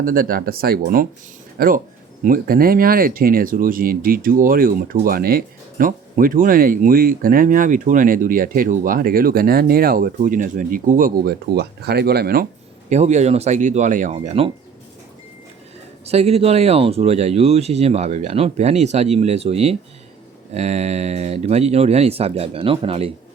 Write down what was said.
တက်တက်တာတစ် site ပေါ့နော်အဲ့တော့ငွေဂဏန်းများတဲ့ထင်တယ်ဆိုလို့ရှိရင်ဒီ do all တွေကိုမထိုးပါနဲ့နော်ငွေထိုးနိုင်တဲ့ငွေဂဏန်းများပြီးထိုးနိုင်တဲ့သူတွေကထည့်ထိုးပါ။တကယ်လို့ဂဏန်းနည်းတာကိုပဲထိုးချင်တယ်ဆိုရင်ဒီကိုးကွက်ကိုပဲထိုးပါ။တခါလေးပြောလိုက်မယ်နော်ကဲဟုတ်ပြီ၊ကျွန်တော် site ကလေးသွားလိုက်ရအောင်ဗျာနော်။ site ကလေးသွားလိုက်ရအောင်ဆိုတော့ကြာရိုးရိုးရှင်းရှင်းပါပဲဗျာနော်ဘယ်ကနေစကြည့်မလဲဆိုရင်အဲဒီမှာကြည့်ကျွန်တော်ဒီကနေစပြပြနော်ခဏလေး။